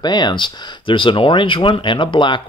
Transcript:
Bands. There's an orange one and a black